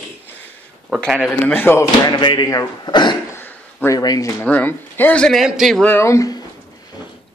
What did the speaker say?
We're kind of in the middle of renovating or rearranging the room. Here's an empty room.